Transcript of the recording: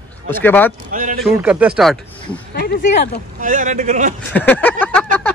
उसके बाद शूट करते हैं स्टार्ट।